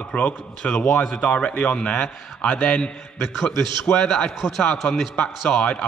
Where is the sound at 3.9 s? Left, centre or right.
Left.